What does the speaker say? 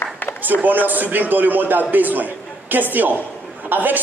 Ce bonheur sublime dont le monde a besoin. Question. Avec